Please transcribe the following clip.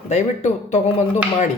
ದಯವಿಟ್ಟು ತೊಗೊಂಬಂದು ಮಾಡಿ.